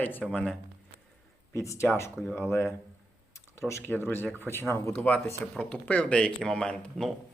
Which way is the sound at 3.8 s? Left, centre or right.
Left.